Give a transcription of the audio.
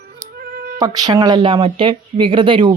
പക്ഷങ്ങളെല്ലാം at വികൃത.